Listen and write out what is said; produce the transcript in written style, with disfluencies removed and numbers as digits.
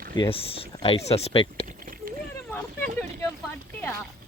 Yes, I suspect. പട്ടിയാ.